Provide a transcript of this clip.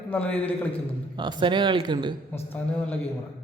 നല്ല രീതിയിൽ കളിക്കുന്നുണ്ട്. മസ്താനെ കളിക്കുന്നുണ്ട്. മസ്താന് നല്ല ഗെയിമറാണ്.